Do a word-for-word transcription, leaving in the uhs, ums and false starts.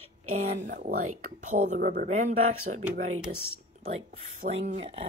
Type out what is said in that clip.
and like pull the rubber band back so it'd be ready to like fling.